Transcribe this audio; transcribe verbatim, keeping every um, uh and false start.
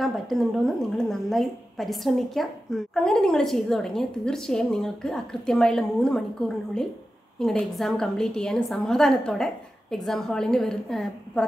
പറ്റുന്നുണ്ടോയെന്ന് നിങ്ങൾ നന്നായി പരിശ്രമിക്കുക. അങ്ങനെ നിങ്ങൾ ചെയ്തു തുടങ്ങിയാൽ തീർച്ചയായും നിങ്ങൾക്ക് ആ കൃത്യമായുള്ള മൂന്ന് മണിക്കൂറിനുള്ളിൽ നിങ്ങളുടെ എക്സാം കംപ്ലീറ്റ് ചെയ്യാനും സമാധാനത്തോടെ എക്സാം ഹാളിന് വെറു.